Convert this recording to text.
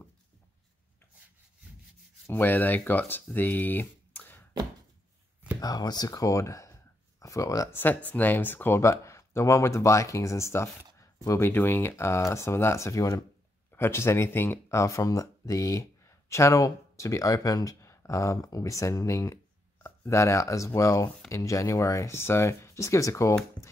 Where they got the, oh, what's it called? I forgot what that set's name is called, but the one with the Vikings and stuff. We'll be doing some of that. So if you want to purchase anything from the channel to be opened, we'll be sending that out as well in January. So just give us a call.